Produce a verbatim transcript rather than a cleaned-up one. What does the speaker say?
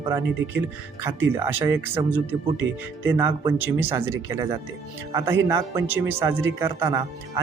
प्राणी देखील खातील अशा एक समजुतीपोटी ते नागपंचमी साजरी केल्या जाते. आता ही नागपंचमी साजरी करताना.